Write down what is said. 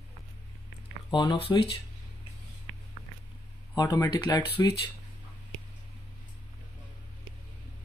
On off switch, automatic light switch.